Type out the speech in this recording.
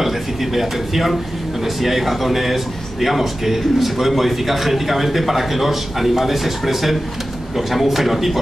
El déficit de atención, donde si hay ratones, digamos, que se pueden modificar genéticamente para que los animales expresen lo que se llama un fenotipo.